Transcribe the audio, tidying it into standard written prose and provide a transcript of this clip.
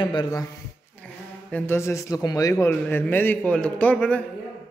¿Verdad? Entonces, como dijo el médico, el doctor, ¿verdad?